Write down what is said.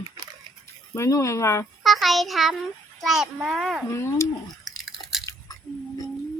เมนูง่าย ๆ ถ้าใครทำแซ่บมาก